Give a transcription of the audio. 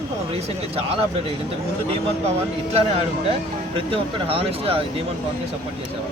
Pawan recently చాలా update అయ్యింది. ఇంతకు ముందు డీమన్ పవన్ ఇట్లానే ఆడుంటే ప్రతి ఒక్కరు హానెస్ట్గా డీమన్ పవన్కి సపోర్ట్ చేసేవాళ్ళు.